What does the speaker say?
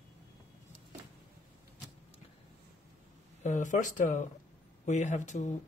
First, we have to